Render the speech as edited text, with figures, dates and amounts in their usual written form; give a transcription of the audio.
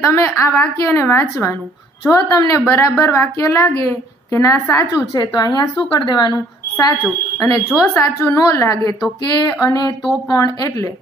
તમે આ વાક્યને વાંચવાનું. જો તમને બરાબર વાક્ય લાગે કે ના, સાચું છે, તો અહીંયા શું કરી દેવાનું? સાચું. અને જો સાચું ન લાગે તો કે, અને, તો પણ, એટલે.